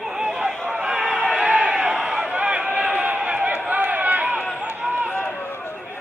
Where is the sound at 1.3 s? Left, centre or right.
Right.